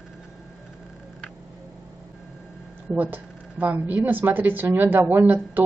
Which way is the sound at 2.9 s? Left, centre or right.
Right.